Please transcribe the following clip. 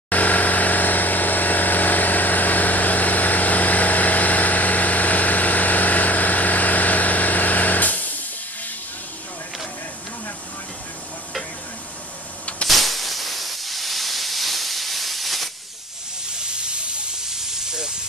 We don't have time to do much of anything.